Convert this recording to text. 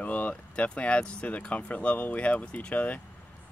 Well, it definitely adds to the comfort level we have with each other.